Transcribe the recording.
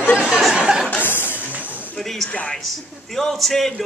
For these guys. They all turned